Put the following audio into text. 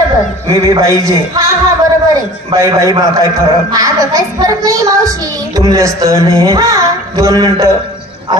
बरोबर. मी बी बाईजे. हा हा, बरोबर आहे. बाई बाई मा काय फरक? हा, काहीच फरक नाही मावशी. तुमले स्तन आहे. हा. 2 मिनिटं.